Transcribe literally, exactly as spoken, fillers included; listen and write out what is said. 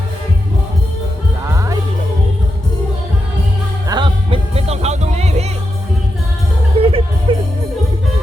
หลายพี่น้อง เอ้าไม่ไม่ต้องเข้าตรงนี้พี่